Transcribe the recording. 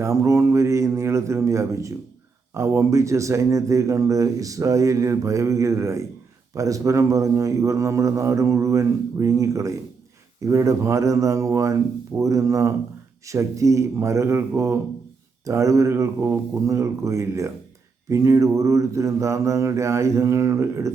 ഷാമ്രോൺ വരെയും നീളത്തിലും വ്യാപിച്ചു. ആ വമ്പിച്ച സൈന്യത്തെ കണ്ട് ഇസ്രായേല്യർ ഭയവിഹ്വലരായി. പരസ്പരം പറഞ്ഞു, ഇവർ നമ്മുടെ നാട് മുഴുവൻ വിഴുങ്ങിക്കളയും. ഇവരുടെ ഭാരം താങ്ങുവാൻ പോരുന്ന ശക്തി മലകൾക്കോ താഴ്വരകൾക്കോ കുന്നുകൾക്കോ ഇല്ല. പിന്നീട് ഓരോരുത്തരും താന്താങ്ങളുടെ ആയുധങ്ങൾ എടുത്ത്.